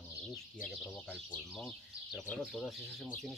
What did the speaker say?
Angustia que provoca el pulmón, pero claro, todas esas emociones.